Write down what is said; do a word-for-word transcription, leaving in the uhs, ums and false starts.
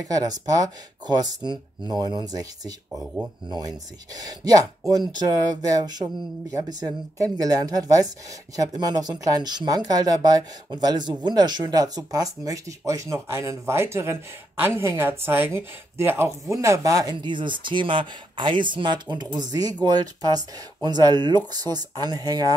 Das Paar kosten neunundsechzig Euro neunzig. Ja, und äh, wer schon mich ein bisschen kennengelernt hat, weiß, ich habe immer noch so einen kleinen Schmankerl dabei und weil es so wunderschön dazu passt, möchte ich euch noch einen weiteren Anhänger zeigen, der auch wunderbar in dieses Thema Eismatt und Roségold passt. Unser Luxusanhänger.